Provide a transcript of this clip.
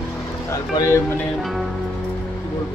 তারপরে মানে কী বলবো।